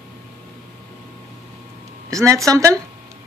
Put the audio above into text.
Isn't that something?